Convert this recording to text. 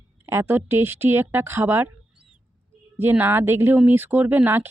এত টেস্টি একটা খাবার যে না দেখলেও মিস করবে, না।